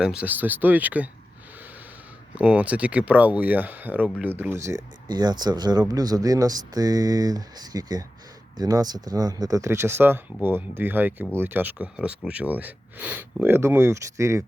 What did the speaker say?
З цієї стоечки. О, це тільки праву я роблю, друзі. Я це вже роблю з 11, скільки? 12, 13, десь 3 часа, бо дві гайки були тяжко розкручувались. Ну, я думаю, в 4.